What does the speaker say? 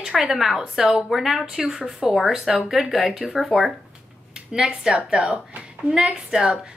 Try them out. So we're now 2 for 4, so good, good, 2 for 4. Next up though, next up,